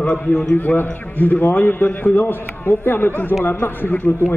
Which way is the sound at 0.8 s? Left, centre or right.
Left.